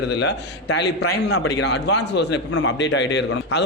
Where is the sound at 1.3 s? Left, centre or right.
Left.